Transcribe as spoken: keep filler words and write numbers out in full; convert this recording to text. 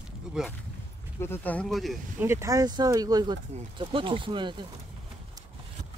이거 뭐야? 이거 다 한 거지? 이제 다 했어. 이거 이거 응. 저 고추 심어야 돼.